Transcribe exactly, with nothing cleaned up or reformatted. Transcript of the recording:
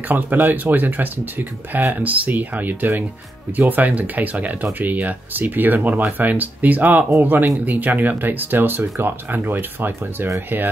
Comments below, it's always interesting to compare and see how you're doing with your phones in case I get a dodgy uh, C P U in one of my phones. These are all running the January update still, so we've got Android five point zero here.